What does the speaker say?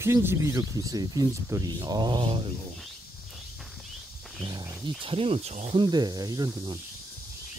빈집이 이렇게 있어요. 빈집들이. 아이고. 야, 이 자리는 좋은데, 이런 데는.